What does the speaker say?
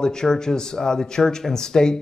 The church and state.